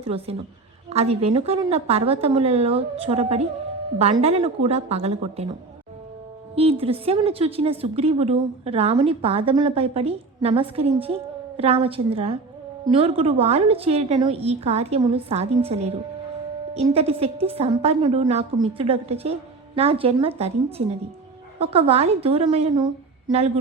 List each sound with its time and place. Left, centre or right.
0.0 s a woman's voice: centre
6.6 s a woman's voice: centre